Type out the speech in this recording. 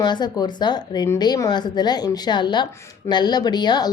மாத கோர்ஸ் தான். 2 மாதத்தில் இன்ஷா அல்லாஹ் நல்லபடியாக.